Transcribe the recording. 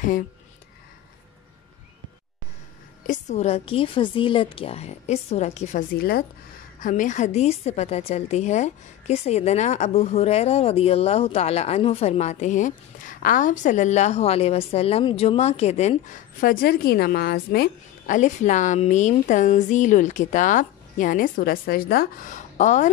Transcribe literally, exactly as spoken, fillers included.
हैं। इस सूरा की फ़ज़ीलत क्या है? इस सूरा की फ़ज़ीलत हमें हदीस से पता चलती है कि सैयदना अबू हुरैरा रज़ियल्लाहु ताला अन्हु फ़रमाते हैं, आप सल्लल्लाहु अलैहि वसल्लम जुमा के दिन फ़जर की नमाज़ में अलिफ़ लाम मीम तंज़ीलुल किताब यानी सूरह सजदा और।